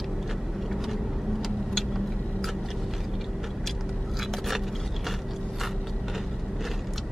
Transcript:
(no speech)